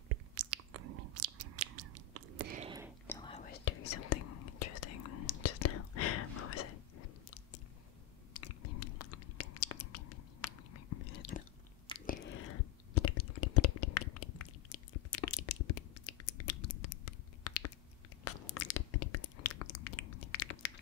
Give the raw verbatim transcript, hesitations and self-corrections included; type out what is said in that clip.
No, I was doing something interesting just now. What was it?